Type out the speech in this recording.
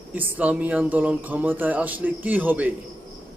ইসলামী আন্দোলন ক্ষমতায় আসলে কি হবে?